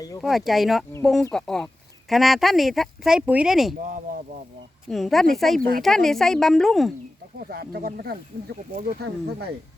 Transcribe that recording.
พอใจเนาะปงก็ออก ขนาดท่านนี่ใส่ปุ๋ยได้นี่ บ่บ่บ่บ่ ท่านนี่ใส่ปุ๋ยท่านนี่ใส่บำรุง ตะโคสะอาดตะวันมาท่านมันจะกบอยู่ทางข้างใน